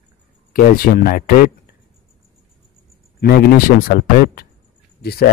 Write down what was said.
Calcium nitrate, magnesium sulphate जिसे